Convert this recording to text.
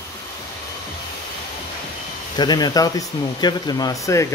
אקדמיית ארטיסט מורכבת למעשה.